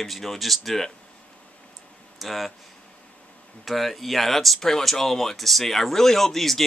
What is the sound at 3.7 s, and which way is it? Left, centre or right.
Speech, centre.